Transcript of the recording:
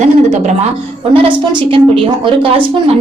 வதங்கினதுக்கு அப்புறமா 1.5 spoon chicken பொடியும் ஒரு 1/4 ஸ்பூன்.